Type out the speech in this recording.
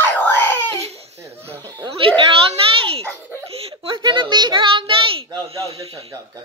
I win! Okay, let's go. We'll be here all night. We're gonna be here all night. Go, go, it's your turn. Go, go.